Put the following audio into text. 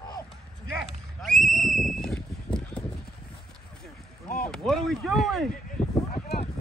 What are we doing?